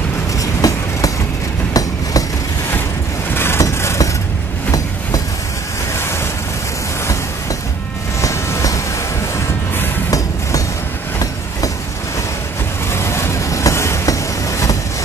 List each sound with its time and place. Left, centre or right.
0.4 s train: left
3.3 s vehicle: left
3.6 s vehicle: left
4.6 s train: left
8.2 s train: left
12.9 s vehicle: left